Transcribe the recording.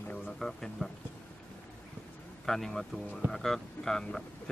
เร็วแล้วก็เป็นแบบ การยิงประตูแล้วก็การแบบ